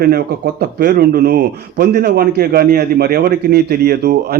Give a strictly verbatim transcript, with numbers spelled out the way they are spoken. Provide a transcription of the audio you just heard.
అనే ఒక కొత్త పేరుండును. పొందిన వానికే గాని అది మరెవరికి తెలియదు.